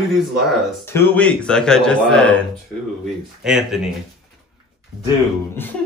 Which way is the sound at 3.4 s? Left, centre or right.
Centre.